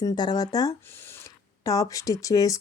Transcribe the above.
తర్వాత top stitch.